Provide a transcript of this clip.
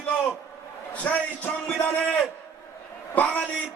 সেই সংবিধানে বাঙালি।